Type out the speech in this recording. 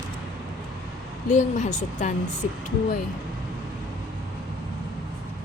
เรื่องมหัศจรรย์สิบถ้วย